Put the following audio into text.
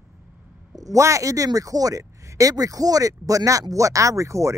Why it didn't record it? It recorded, but not what I recorded.